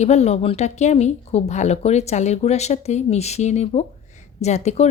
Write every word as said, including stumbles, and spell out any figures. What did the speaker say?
এবার লবণটাকে আমি খুব ভালো করে চালের গুঁড়ার সাথে মিশিয়ে নেব, যাতে করে।